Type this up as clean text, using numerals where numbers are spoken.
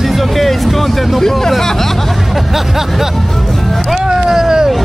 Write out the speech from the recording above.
It's okay, it's content, no problem.